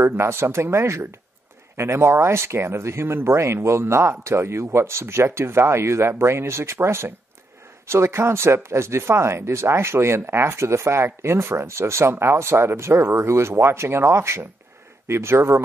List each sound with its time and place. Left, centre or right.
0.0 s speech: right